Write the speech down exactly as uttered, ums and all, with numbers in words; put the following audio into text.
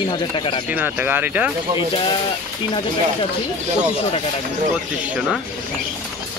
তিন হাজার টাকা রাখবো। তিন হাজার টাকা। আর এটা? এটা তিন হাজার টাকা চাচ্ছি, পঁচিশশো টাকা রাখবো। পঁচিশশো না?